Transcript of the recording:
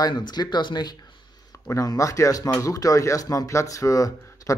Sonst klebt das nicht. Und dann macht ihr erstmal, sucht ihr euch erstmal einen Platz für das